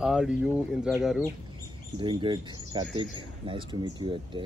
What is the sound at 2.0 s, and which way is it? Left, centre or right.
Speech, centre.